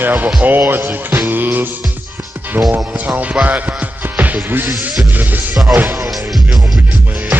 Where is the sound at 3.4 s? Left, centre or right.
Right.